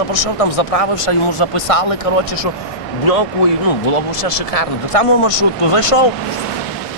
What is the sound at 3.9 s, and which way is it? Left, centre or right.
Speech, left.